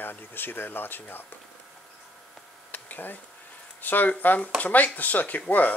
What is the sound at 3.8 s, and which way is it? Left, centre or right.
Speech, left.